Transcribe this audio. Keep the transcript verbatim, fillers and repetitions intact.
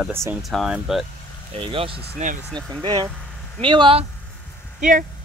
At the same time, but there you go. She's sniff sniffing there. Mila, here.